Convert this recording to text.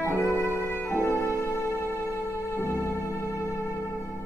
(no speech)